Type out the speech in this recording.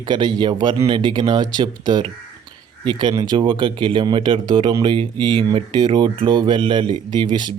ఇక్కడ ఎవరిని అడిగినా చెప్తారు. ఇక్కడ నుంచి 1 కిలోమీటర్ దూరంలో ఈ మట్టి రోడ్లో వెళ్ళాలి. దివిస్.